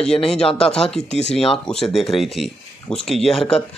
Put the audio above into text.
ये नहीं जानता था कि तीसरी आंख उसे देख रही थी। उसकी ये हरकत।